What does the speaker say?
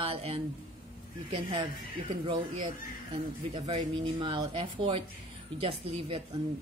And you can grow it, and with a very minimal effort. You just leave it on.